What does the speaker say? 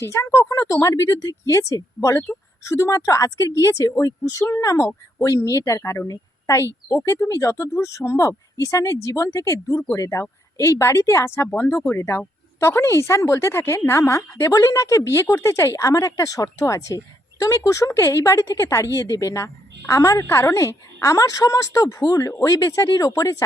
ঈশান কখনো তোমার বিরুদ্ধে গিয়েছে বলো তো? শুধুমাত্র আজকের গিয়েছে ওই কুসুম নামক ওই মেয়েটার কারণে। তাই ওকে তুমি যতদূর সম্ভব ঈশানের জীবন থেকে দূর করে দাও, এই বাড়িতে আসা বন্ধ করে দাও। তখনই ঈশান বলতে থাকে, না মা, দেবলীনাকে বিয়ে করতে চাই, আমার একটা শর্ত আছে, তুমি কুসুমকে এই বাড়ি থেকে তাড়িয়ে দেবে না। আমার কারণে আমার সমস্ত ভুল ওই বেচারির ওপরে।